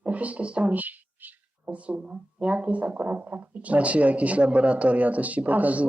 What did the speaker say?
We wszystkie strony się posuwa. Jak jest akurat praktycznie. A czy jakieś laboratoria też ci pokazywały?